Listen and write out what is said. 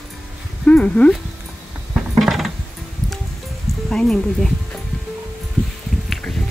Файный буде.